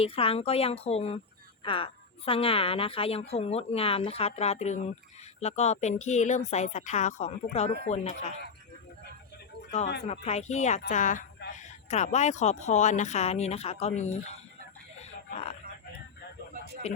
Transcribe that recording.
ครั้งก็ยังคง สง่านะคะ ยังคงงดงามนะคะ ตราตรึง แล้วก็เป็นที่เลื่อมใสศรัทธาของพวกเราทุกคนนะคะ ก็สำหรับใครที่อยากจะ กราบไหว้ขอพรนะคะนี่นะคะก็มี เป็น